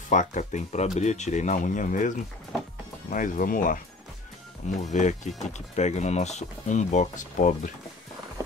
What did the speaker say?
Faca tem para abrir, eu tirei na unha mesmo. Mas vamos lá. Vamos ver aqui o que que pega no nosso unbox pobre.